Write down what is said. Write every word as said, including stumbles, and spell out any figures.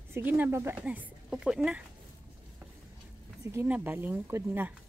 Sige na, baba na. Upo na. Sige na, balingkod na.